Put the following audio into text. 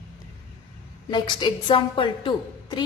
Next example 2. 3.